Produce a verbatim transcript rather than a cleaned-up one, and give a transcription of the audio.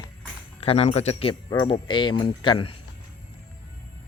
คันนั้นก็จะเก็บระบบ แอร์เหมือนกัน